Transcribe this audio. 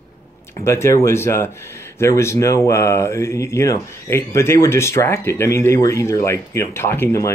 But there was no, you know, but they were distracted. I mean, they were either like, you know, talking to my